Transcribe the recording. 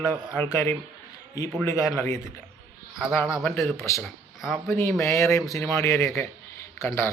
ആൾക്കാരെയും ഈ പുള്ളിക്കാരനറിയത്തില്ല. അതാണ് അവന്റെ ഒരു പ്രശ്നം. അവൻ ഈ മേയറേയും സിനിമാടിയാരെയൊക്കെ കണ്ടാൽ.